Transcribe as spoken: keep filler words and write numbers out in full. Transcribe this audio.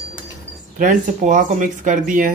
Friends, poha को mix कर दिए हैं।